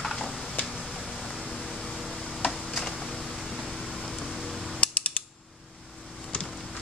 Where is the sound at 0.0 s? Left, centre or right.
Centre.